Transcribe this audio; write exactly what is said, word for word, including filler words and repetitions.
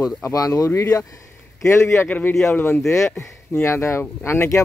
போதும். அப்போ அந்த ஒரு வீடியோ கேள்வி கேட்குற வீடியோவில் வந்து நீ அதை அன்னைக்கே.